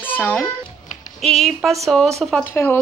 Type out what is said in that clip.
E passou o sulfato ferroso.